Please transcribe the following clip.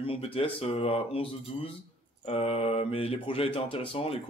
Mon BTS à 11 ou 12, mais les projets étaient intéressants, les cours.